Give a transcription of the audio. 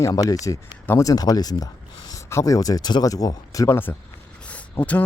안 발려있지 나머지는 다 발려 있습니다. 하부에 어제 젖어가지고 덜 발랐어요. 아무튼.